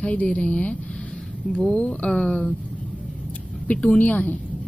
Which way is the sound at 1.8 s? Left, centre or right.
Left.